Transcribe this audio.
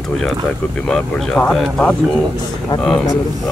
हो जाता है, कोई बीमार पड़ जाता है, तो वो।